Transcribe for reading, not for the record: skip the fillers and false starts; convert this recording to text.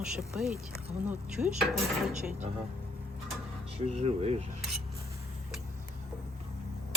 Шипить, а воно, чуєш, як воно кричить? Ага. Ще живий же.